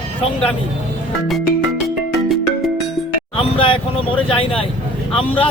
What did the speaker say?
সংগ্রামী। আমরা এখনো মরে যাই নাই। আমরা।